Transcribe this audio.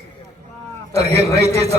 तर हे रयतेचं.